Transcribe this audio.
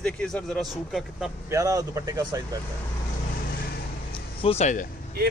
देखिए सर जरा सूट का कितना प्यारा दुपट्टे का साइज बैठता है, फुल साइज है।